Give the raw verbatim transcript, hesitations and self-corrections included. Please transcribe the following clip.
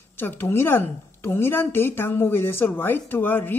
자, 동일한 동일한 데이터 항목에 대해서 write와 read.